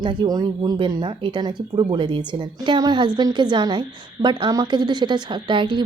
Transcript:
নাকি উনি গুনবেন না, এটা নাকি পুরো বলে দিয়েছিলেন। এটা আমার হাজব্যান্ডকে জানাই, বাট আমাকে যদি সেটা ডাইরেক্টলি।